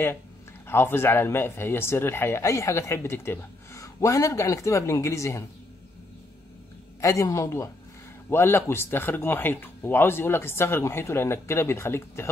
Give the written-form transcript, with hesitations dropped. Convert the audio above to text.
حافظ على الماء فهي سر الحياة. اي حاجة تحب تكتبها، وهنرجع نكتبها بالإنجليزي هنا. ادي الموضوع. وقال لك واستخرج محيطه، هو عاوز يقول لك استخرج محيطه لأنك كده بيخليك تحط.